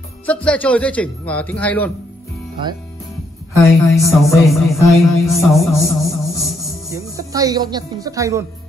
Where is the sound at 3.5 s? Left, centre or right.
Centre.